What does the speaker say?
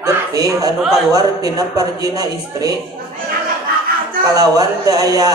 Getih anu kaluar tina parjina istri kalawan teu aya.